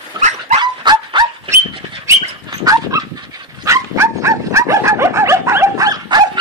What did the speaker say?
(no speech)